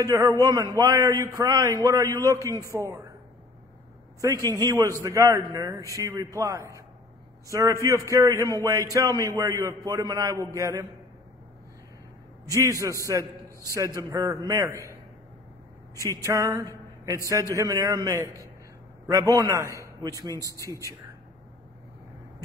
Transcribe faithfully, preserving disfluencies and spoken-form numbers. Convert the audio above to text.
To her, "Woman, why are you crying? What are you looking for?" Thinking he was the gardener, she replied, "Sir, if you have carried him away, tell me where you have put him, and I will get him." Jesus said, said to her, "Mary." She turned and said to him in Aramaic, "Rabboni," which means teacher.